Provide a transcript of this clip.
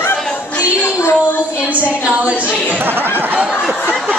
Leading roles in technology.